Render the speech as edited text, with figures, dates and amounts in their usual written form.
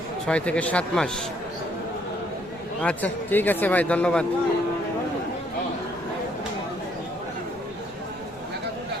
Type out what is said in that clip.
6 থেকে 7 মাস। আচ্ছা, ঠিক আছে ভাই, ধন্যবাদ।